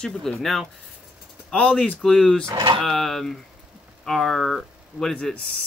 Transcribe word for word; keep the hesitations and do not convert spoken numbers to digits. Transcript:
Super glue. Now, all these glues um, are, what is it,